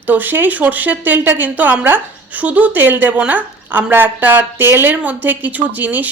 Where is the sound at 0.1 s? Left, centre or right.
Right.